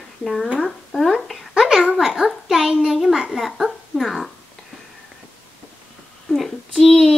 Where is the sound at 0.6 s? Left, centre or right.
Centre.